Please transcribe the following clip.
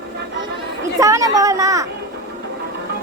ఇచ్చావా నేను పోవాలనా?